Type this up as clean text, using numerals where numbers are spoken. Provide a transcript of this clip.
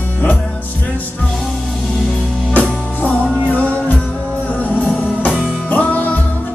But I stretched on your love.